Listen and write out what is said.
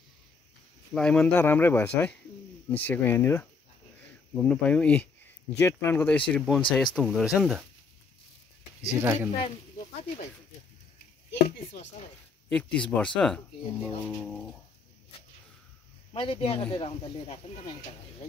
ल आइमन त राम्रै भएछ है निस्केको, यहाँनिर घुम्नु पायौँ। यी जेट प्लान्टको त यसरी बोन्साई यस्तो हुँदो रहेछ नि त, यसरी राख्यो भने। कति भइसक्यो? 31 वर्ष भयो। 31 वर्ष। मैले बिहा गरेर आउँदा लिएर आएको नि त।